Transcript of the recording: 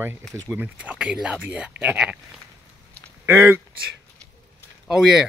If there's women, fucking love you. Out. Oh yeah.